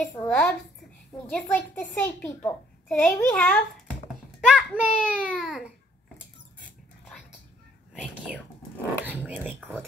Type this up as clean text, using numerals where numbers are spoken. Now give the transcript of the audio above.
Just loves, he just likes to save people. Today we have Batman! Thank you. I'm really cool.